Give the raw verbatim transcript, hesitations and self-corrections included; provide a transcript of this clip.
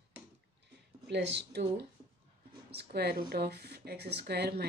plus two square root of x square.